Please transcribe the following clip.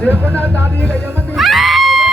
สียคนหน้าตาดีแต่ยังไม่มี